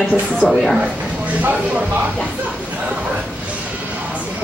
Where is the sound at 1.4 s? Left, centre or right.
Right.